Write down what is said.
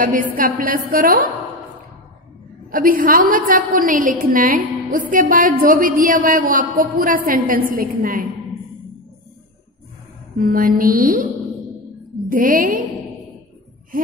अब इसका प्लस करो। अभी how much आपको नहीं लिखना है, उसके बाद जो भी दिया हुआ है वो आपको पूरा सेंटेंस लिखना है। Money they.